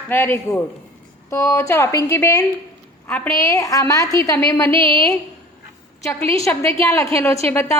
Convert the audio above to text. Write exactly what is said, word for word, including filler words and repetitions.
Very good. તો ચલો પિંકીબેન, આપણે આમાંથી તમે મને ચકલી શબ્દ ક્યાં લખેલો છે બતાવો.